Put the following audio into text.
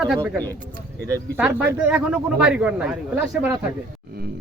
থাকবে কেন? তার বাড়িতে এখনো কোনো বাড়ি ঘর নাই, প্লাসে ভাড়া থাকে।